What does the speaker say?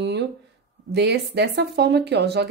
Dessa forma aqui, ó, joga.